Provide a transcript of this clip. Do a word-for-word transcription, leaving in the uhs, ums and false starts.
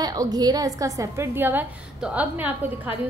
और घेरा इसका सेपरेट दिया हुआ है। तो अब मैं आपको दिखा रही हूँ।